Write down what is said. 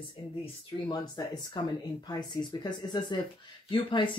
In these 3 months that is coming in Pisces, because it's as if you Pisces